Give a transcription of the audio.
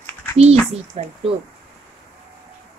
P is equal to.